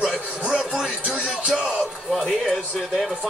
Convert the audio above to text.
Right. Referee, do your job. Well, he is. They have a